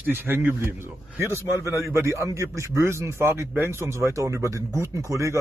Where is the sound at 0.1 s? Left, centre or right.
Right.